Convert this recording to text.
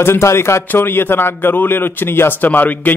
ታሪካቸውን እየተናገሩ ሌሎችን እያስተማሩ ይገኛሉ።